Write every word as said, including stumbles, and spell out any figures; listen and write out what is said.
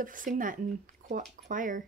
Sing that in choir.